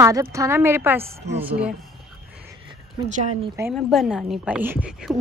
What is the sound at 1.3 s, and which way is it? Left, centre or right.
Speech, right.